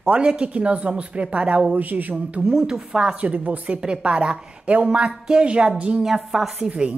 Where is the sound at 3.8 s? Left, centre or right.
Centre.